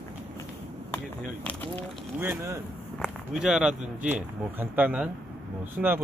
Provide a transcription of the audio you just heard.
이게 되어 있고, 위에는 의자라든지 뭐 간단한 뭐 수납을.